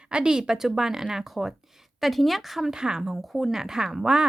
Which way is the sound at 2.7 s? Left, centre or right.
Centre.